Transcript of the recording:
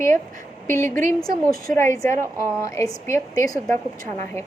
पिलग्रीमचं moisturiser SPF ते सुद्धा खूप छान आहे.